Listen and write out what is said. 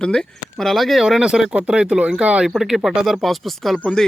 మరి అలాగే ఎవరైనా సరే కొత్త రైతులు ఇంకా ఇప్పటికీ పట్టాదారు పాస్ పుస్తకాలు పొంది.